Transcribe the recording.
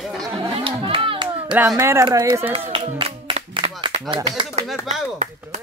Las meras raíces. Es su primer pago.